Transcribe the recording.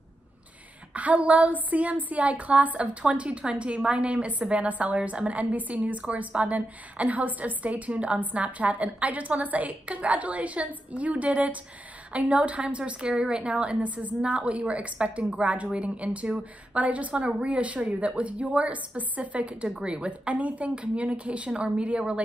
Hello, CMCI class of 2020. My name is Savannah Sellers. I'm an NBC News correspondent and host of Stay Tuned on Snapchat. And I just want to say congratulations, you did it. I know times are scary right now, and this is not what you were expecting graduating into, but I just want to reassure you that with your specific degree, with anything communication or media related,